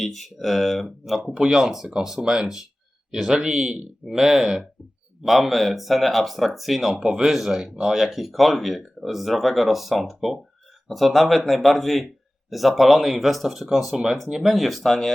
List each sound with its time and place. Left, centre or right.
0.0 s speech: centre
5.2 s speech: centre
6.9 s speech: right
7.3 s speech: centre
14.8 s speech: centre